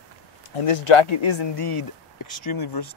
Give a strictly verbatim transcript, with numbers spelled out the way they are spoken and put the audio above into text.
And this jacket is indeed extremely versatile.